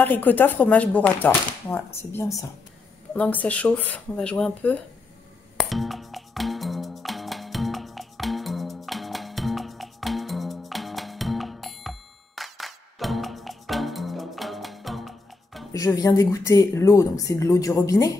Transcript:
Ricotta, fromage burrata. Ouais, c'est bien ça. Pendant que ça chauffe, on va jouer un peu. Je viens d'égoutter l'eau, donc c'est de l'eau du robinet.